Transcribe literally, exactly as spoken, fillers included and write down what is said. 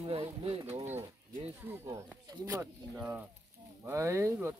Rai nme law, Yesu gaw si mat nna, bai rawt.